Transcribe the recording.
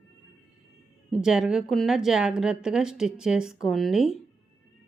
జరగకుండా జాగ్రత్తగా స్టిచ్ చేసుకోండి.